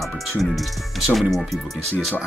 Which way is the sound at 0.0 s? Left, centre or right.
Centre.